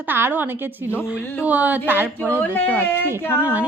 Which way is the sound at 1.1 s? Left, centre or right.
Right.